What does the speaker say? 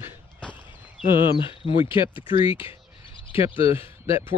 And we kept the creek, kept that